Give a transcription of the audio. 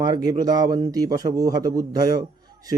মার্গে প্রদাবন্তি পশবো হতবুদ্ধয়।